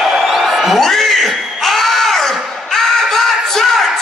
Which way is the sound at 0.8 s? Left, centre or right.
Centre.